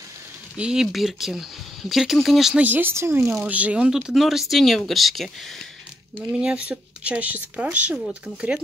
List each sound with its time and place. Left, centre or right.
0.6 s speech: centre
2.6 s speech: right
2.9 s speech: right
3.4 s speech: right
3.9 s speech: centre
6.3 s speech: centre